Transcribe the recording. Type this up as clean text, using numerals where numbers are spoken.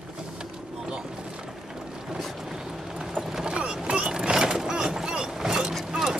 Well done.